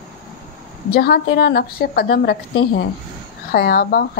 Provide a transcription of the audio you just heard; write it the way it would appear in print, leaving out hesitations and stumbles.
जहाँ तेरा नक्श कदम रखते हैं ख़याबा।